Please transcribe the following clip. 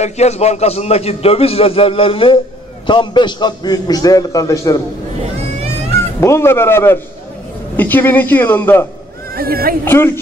Merkez Bankası'ndaki döviz rezervlerini tam 5 kat büyütmüş değerli kardeşlerim. Bununla beraber 2002 yılında Türkiye